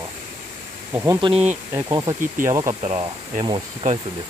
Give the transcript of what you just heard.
ます。もう本当に、この先行ってやばかったら、もう引き返すんです。